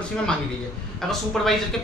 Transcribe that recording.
में मांगी गई है। अगर सुपरवाइजर के।